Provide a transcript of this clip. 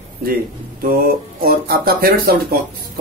जी, तो और आपका फेवरेट सब्जेक्ट कौन?